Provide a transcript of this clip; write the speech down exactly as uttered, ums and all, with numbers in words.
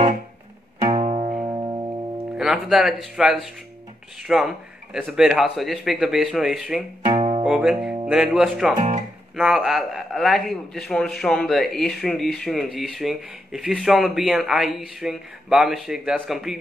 And after that I just try the str- strum. It's a bit hard, so I just pick the bass note A string, open, then I do a strum. Now I, I likely just want to strum the A string, D string and G string. If you strum the B and I E string by mistake, that's completely